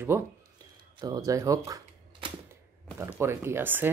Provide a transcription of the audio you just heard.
তো যাই হোক, তারপরে কি আছে?